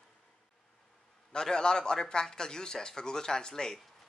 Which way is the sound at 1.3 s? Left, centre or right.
Centre.